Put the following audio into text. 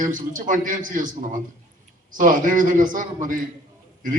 నుంచి 1 TMC చేసుకున్నాం అంతే. సో అదేవిధంగా సార్ మరి.